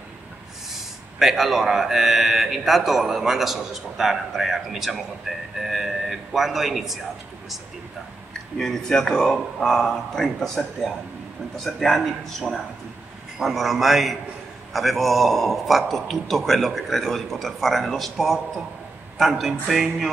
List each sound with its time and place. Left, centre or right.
1.2 s speech: centre
8.3 s speech: centre